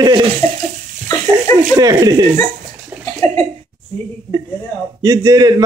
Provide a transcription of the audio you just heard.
It is. There it is. See, he can get out. You did it,